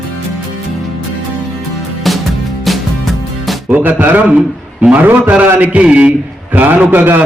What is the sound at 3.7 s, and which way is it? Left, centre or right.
A man's voice, right.